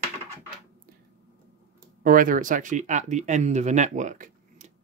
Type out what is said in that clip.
or whether it's actually at the end of a network.